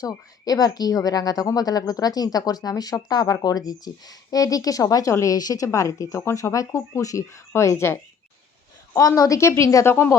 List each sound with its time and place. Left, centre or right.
0.0 s a woman's voice: left
9.0 s a woman's voice: left
9.8 s a woman's voice: left